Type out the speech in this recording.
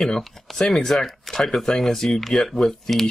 You know, same exact type of thing as you'd get with the